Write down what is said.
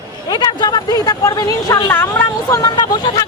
এটার জবাবদিহিতা করবেন ইনশাল্লাহ। আমরা মুসলমানরা বসে থাকবো।